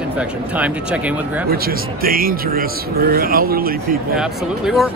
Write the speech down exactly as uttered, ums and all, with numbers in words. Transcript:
Infection. Time to check in with grandpa. Which is dangerous for elderly people. Absolutely. Or,